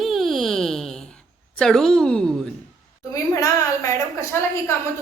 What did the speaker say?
चढून. तुम्ही म्हणाल, मॅडम कशाला ही कामं?